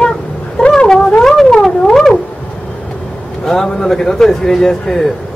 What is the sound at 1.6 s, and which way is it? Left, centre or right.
Theremin, centre.